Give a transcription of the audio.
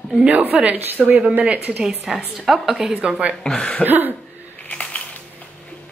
No footage, so we have a minute to taste test. Oh, okay, he's going for it.